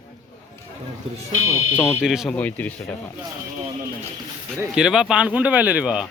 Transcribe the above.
3400 3500 টাকা। কিরে বা, পান কোনটা পাইলে রে বা?